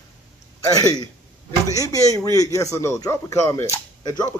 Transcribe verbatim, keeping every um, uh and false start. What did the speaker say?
Hey, is the N B A rigged, yes or no? Drop a comment and drop a